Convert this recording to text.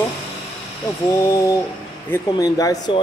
Eu vou recomendar esse óleo.